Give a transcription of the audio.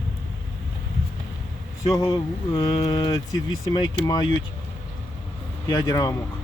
Всього ці дві сімейки мають 5 рамок.